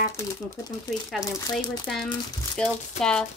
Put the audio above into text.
Where you can clip them to each other and play with them, build stuff.